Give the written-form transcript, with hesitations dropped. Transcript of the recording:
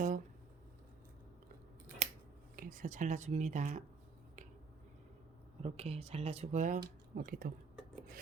이렇게 해서 잘라줍니다. 이렇게 잘라주고요. 여기도.